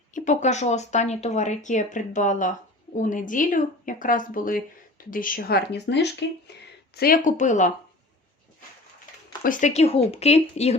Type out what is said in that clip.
І покажу останній товар, який я придбала у неділю. Якраз були туди ще гарні знижки. Це я купила ось такі губки, їх